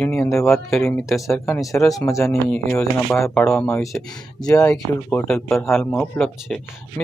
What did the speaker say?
ની અંદર વાત કરીએ મિત્ર, સરકારની સરસ મજાની યોજના બહાર પાડવામાં આવી છે, જે આ ખેડૂત પોર્ટલ પર હાલમાં ઉપલબ્ધ છે.